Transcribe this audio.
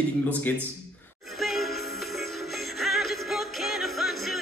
Los geht's.